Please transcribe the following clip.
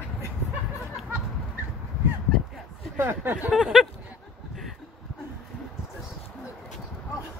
Yes.